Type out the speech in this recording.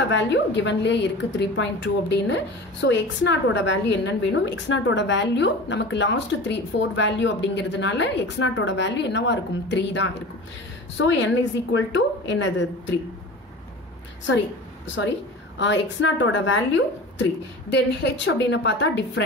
Value கிவன்லேயே இருக்கு 3.2 அப்படின்னு. So X நாட்டோட வேல்யூ என்னன்னு வேணும். எக்ஸ் நாட்டோட வேல்யூ நமக்கு லாஸ்ட் 3 4 வேல்யூ அப்படிங்கிறதுனால எக்ஸ் நாட்டோட வேல்யூ என்னவா இருக்கும்? 3 தான் இருக்கும். So n is equal to என்னது? 3. சாரி, எக்ஸ் நாட்டோட வேல்யூ 3. தென் ஹெச் அப்படின்னு பார்த்தா டிஃப்ரெண்ட்.